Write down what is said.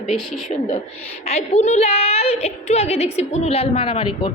বেশি সুন্দর। এই পুনুলাল, একটু আগে দেখছি পুনুলাল মারামারি করছে।